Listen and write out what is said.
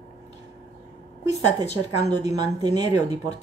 Qui state cercando di mantenere o di portare